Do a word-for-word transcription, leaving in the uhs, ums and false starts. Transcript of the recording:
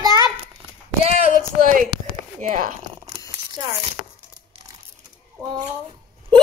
That? Yeah, it looks like, yeah. Sorry. Well.